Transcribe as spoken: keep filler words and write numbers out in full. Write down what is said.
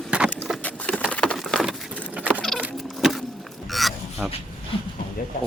ครับ